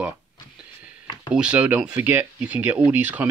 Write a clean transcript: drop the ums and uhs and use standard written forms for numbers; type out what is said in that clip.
Also, don't forget, you can get all these comics.